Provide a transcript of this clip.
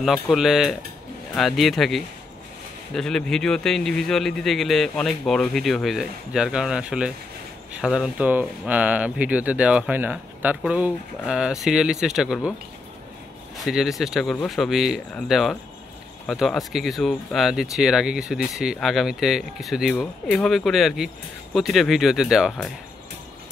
Knock করলে দিয়ে থাকি। আসলে ভিডিওতে ইন্ডিভিজুয়ালি দিতে গেলে অনেক বড় ভিডিও হয়ে যায়, যার কারণে আসলে সাধারণত ভিডিওতে দেওয়া হয় না। তারপরেও সিরিয়ালি চেষ্টা করব সবই দেওয়ার। হয়তো আজকে কিছু দিচ্ছি, এর আগে কিছু দিচ্ছি, আগামীতে কিছু দিব, এইভাবে করে আর কি প্রতিটা ভিডিওতে দেওয়া হয়।